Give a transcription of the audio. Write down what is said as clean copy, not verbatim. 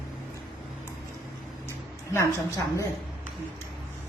น้ำฉ่ำๆ เลย